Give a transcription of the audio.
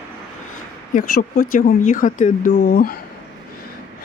Якщо потягом їхати до